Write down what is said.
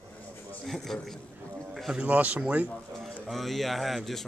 Have you lost some weight? Yeah, I have, just.